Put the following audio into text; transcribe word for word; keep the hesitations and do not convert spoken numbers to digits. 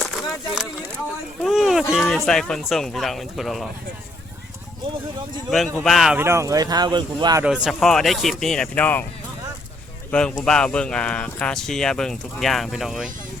อู้ที่มีใส่คนส่งพี่น้องเป็นผู้หล่อๆเบิ่งผู้บ่าวพี่น้องเอ้ยพาเบิ่งผู้บ่าวโดยเฉพาะได้คลิปนี้นะพี่น้อง เบิ่งผู้บ่าวเบิ่งอ่าคาเชียร์เบิ่งทุกอย่างพี่น้องเอ้ย